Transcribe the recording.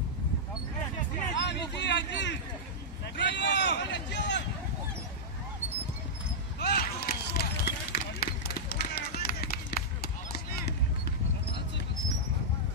Иди один! Вдвоем!